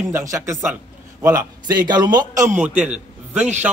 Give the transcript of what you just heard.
Dans chaque salle. Voilà, c'est également un motel, 20 chambres.